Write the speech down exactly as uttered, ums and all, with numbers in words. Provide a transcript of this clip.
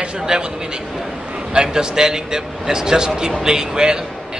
Pressure them on winning. I'm just telling them, let's just keep playing well.